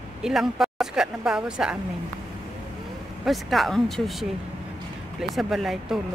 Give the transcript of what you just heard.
Ilang paska na bawas sa amin. Paska ang sushi. Sa balay tulog.